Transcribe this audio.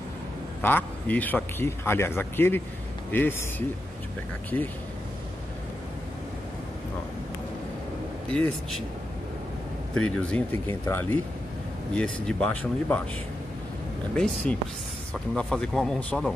Tá? E isso aqui, aliás, aquele, esse, deixa eu pegar aqui, ó, este trilhozinho tem que entrar ali e esse de baixo no de baixo. É bem simples, só que não dá pra fazer com uma mão só não.